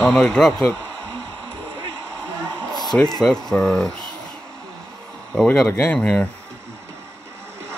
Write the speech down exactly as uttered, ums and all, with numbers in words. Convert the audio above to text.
Oh no, he dropped it. Safe at first. Oh, we got a game here.